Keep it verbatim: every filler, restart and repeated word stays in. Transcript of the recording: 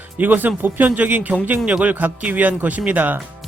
이것은 보편적인 경쟁력을 갖기 위한 것입니다.